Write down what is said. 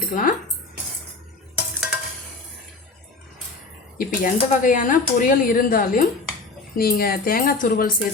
இப்போ எந்த வகையான பொரியல் இருந்தாலும் நீங்கள் தேங்காய் துருவல்.